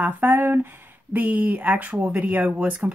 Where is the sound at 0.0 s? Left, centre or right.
Right.